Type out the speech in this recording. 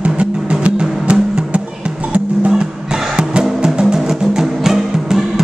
(no speech)